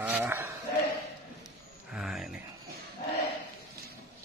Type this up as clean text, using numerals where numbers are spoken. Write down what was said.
Nah, ini.